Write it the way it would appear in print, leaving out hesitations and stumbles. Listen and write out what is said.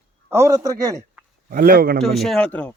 ಅವ್ರ ಹತ್ರ ಕೇಳಿ. ಅಲ್ಲೇ ಹೋಗೋಣ ಬನ್ನಿ. ವಿಷಯ ಹೇಳ್ತಾರೆ ಅವ್ರು.